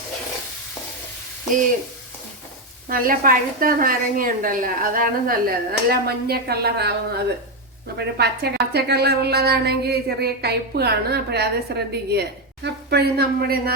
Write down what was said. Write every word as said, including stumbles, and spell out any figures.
ഈ നല്ല പഴുത്ത നാരങ്ങ ഉണ്ടല്ലോ, അതാണ് നല്ലത്. നല്ല മഞ്ഞ കളറാവുന്നത്. അപ്പോഴ് പച്ച പച്ച കളറുള്ളതാണെങ്കിൽ ചെറിയ കയ്പ്പ് കാണും. അപ്പോഴത് ശ്രദ്ധിക്കുക. അപ്പോഴും നമ്മുടെ.